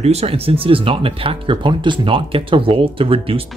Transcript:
Reducer, and since it is not an attack, your opponent does not get to roll to reduce.